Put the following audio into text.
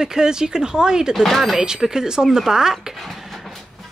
Because you can hide the damage because it's on the back.